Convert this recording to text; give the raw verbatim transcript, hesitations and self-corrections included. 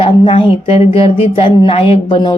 नाही तर गर्दीचा नायक बनवतो.